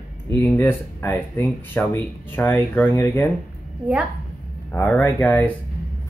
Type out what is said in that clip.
Eating this, I think, shall we try growing it again? Yep. Alright guys.